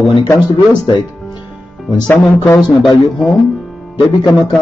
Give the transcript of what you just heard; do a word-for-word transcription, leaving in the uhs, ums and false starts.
When it comes to real estate, when someone calls me about your home, they become a